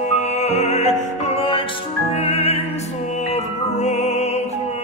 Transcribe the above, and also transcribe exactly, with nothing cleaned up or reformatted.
Like strings of broken.